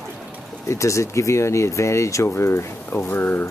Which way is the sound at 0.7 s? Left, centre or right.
Left.